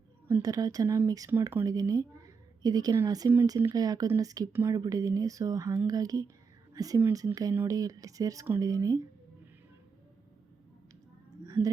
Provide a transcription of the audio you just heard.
ಒಂಥರ ಚೆನ್ನಾಗಿ ಮಿಕ್ಸ್ ಮಾಡ್ಕೊಂಡಿದ್ದೀನಿ. ಇದಕ್ಕೆ ನಾನು ಹಸಿಮೆಣ್ಸಿನ್ಕಾಯಿ ಹಾಕೋದನ್ನು ಸ್ಕಿಪ್ ಮಾಡಿಬಿಟ್ಟಿದ್ದೀನಿ. ಸೊ ಹಾಗಾಗಿ ಹಸಿಮೆಣ್ಸಿನ್ಕಾಯಿ ನೋಡಿ ಇಲ್ಲಿ ಸೇರಿಸ್ಕೊಂಡಿದ್ದೀನಿ. ಅಂದರೆ.